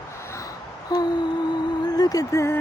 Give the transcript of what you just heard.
Oh, look at that.